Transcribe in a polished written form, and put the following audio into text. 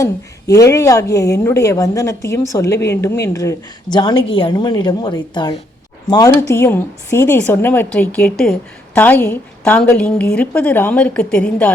ஏழையாகிய என்னுடைய வந்தனத்தையும் சொல்ல வேண்டும் என்று ஜானகி அனுமனிடம் உரைத்தாள். மாருதியும் சீதை சொன்னவற்றை கேட்டு, தாயே, தாங்கள் இங்கு இருப்பது ராமருக்கு தெரிந்தால்